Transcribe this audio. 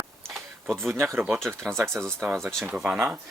Po 2 dniach roboczych transakcja została zaksięgowana.